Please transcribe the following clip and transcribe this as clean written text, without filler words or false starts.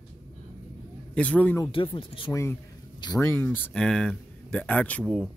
It's really no difference between dreams and the actual